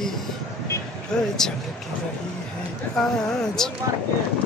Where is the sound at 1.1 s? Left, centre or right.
Centre.